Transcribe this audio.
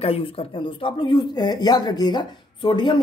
का यूज करते हैं दोस्तों। आप लोग यूज याद रखिएगा, सोडियम।